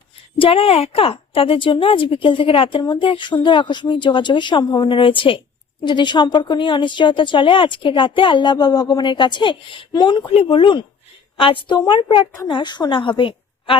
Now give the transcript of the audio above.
যারা একা তাদের জন্য আজ বিকেল থেকে রাতের মধ্যে এক সুন্দর আকস্মিক যোগাযোগের সম্ভাবনা রয়েছে। যদি সম্পর্ক নিয়ে অনিশ্চয়তা চলে, আজকের রাতে আল্লাহ বা ভগবানের কাছে মন খুলে বলুন, আজ তোমার প্রার্থনা শোনা হবে।